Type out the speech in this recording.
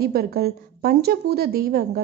அதிபர்கள், பஞ்சபூத தெய்வங்கள்.